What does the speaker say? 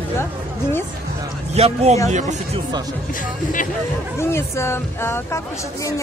Да? Денис? Я помню, я пошутил, Саша. Денис, как впечатление?